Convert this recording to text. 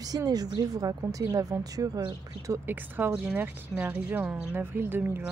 Et je voulais vous raconter une aventure plutôt extraordinaire qui m'est arrivée en avril 2020.